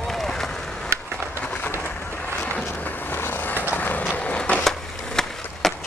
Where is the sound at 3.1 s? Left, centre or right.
Left.